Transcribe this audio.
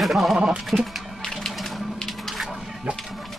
Ja.